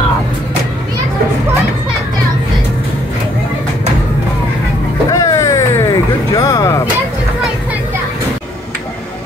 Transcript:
We have to try 10,000. Hey, good job. We have to try 10,000.